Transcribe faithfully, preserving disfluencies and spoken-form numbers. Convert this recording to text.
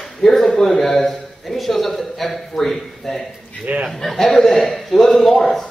Here's a clue, guys. Amy shows up to everything. Yeah. Everything. She lives in Lawrence.